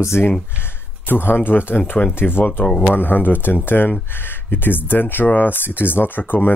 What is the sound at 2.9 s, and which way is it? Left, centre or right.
Speech, left.